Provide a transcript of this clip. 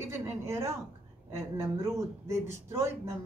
Even in Iraq, Namrud, they destroyed Namrud.